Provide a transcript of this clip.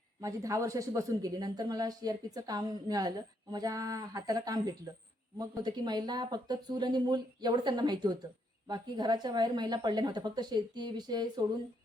माझी 10 वर्ष अशी बसून गेली. नंतर मला CRPचं काम मिळालं, मग माझ्या हाताला काम भेटलं. मग होतं की महिला फक्त चूल आणि मूल एवढं त्यांना माहिती होतं, बाकी घराच्या बाहेर महिला पडल्या नव्हत्या, फक्त शेतीविषयी सोडून.